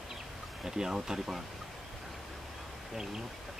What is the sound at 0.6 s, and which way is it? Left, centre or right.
Speech, centre.